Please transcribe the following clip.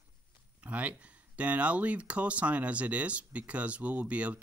All right, then I'll leave cosine as it is because we will be able